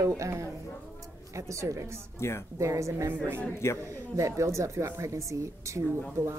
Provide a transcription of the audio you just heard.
So at the cervix, there is a membrane that builds up throughout pregnancy to block.